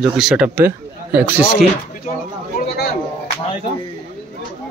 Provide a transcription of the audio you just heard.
जो कि सेटअप पे एक्सिस की।